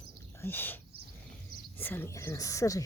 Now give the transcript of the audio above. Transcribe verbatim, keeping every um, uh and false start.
Ay, insanın elini ısırıyor.